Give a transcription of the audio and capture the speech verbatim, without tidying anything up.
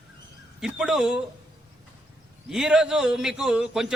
ఇప్పుడు ఈరోజు మీకు కొంచెం.